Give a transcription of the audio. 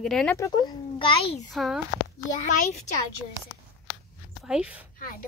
रहा है ना प्रकुल? गाइस हाँ, ये 5 चार्जर्स है। 5? हाँ।